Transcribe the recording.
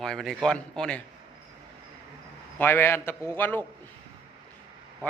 ห้อยไว้นี่ก่อน โอ้ เนี่ย ห้อยไว้อันตะปูก่อนลูก ห้อ